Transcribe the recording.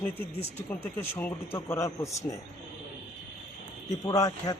রাজনৈতিক দৃষ্টিকোণ থেকে সংগঠিত করার প্রশ্নে ত্রিপুরা খ্যাত।